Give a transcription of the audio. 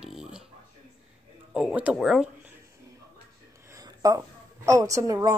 Oh, what the world? Oh, it's something wrong.